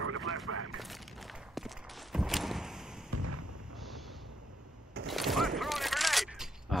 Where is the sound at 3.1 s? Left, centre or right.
Right.